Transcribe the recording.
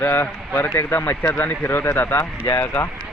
तर परत एकदा मच्छरदाणी फिरवत आहेत आता जया का.